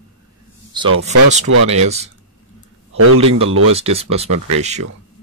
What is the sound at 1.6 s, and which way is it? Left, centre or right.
Speech, centre.